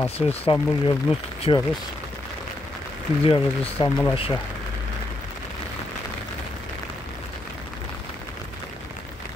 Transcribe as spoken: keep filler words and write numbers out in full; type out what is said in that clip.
İstanbul yolunu tutuyoruz. Gidiyoruz İstanbul aşağı.